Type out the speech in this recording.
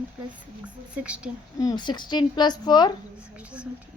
Plus 6, 16. 16 plus 4? 16.